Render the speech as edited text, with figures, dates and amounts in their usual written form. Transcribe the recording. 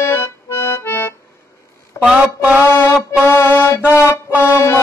प प प ध प म।